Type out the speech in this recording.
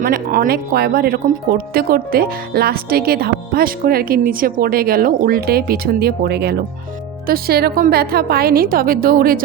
মানে অনেক কয়বার এরকম করতে করতে লাস্টে গিয়ে ধাপ্পাস করে আর কি নিচে পড়ে গেল, উল্টে পিছন দিয়ে পড়ে গেল। তো সেরকম ব্যথা পাইনি, তবে দৌড়ে।